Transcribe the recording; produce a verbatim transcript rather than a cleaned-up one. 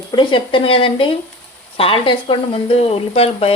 ఇప్పుడే చెప్తాను కదండి, సాల్ట్ వేసుకోండి ముందు ఉల్లిపాయలు.